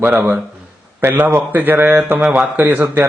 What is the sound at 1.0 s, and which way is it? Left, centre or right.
A man's voice, right.